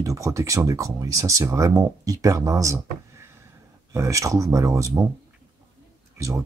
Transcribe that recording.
De protection d'écran. Et ça, c'est vraiment hyper naze. Je trouve, malheureusement. Ils auraient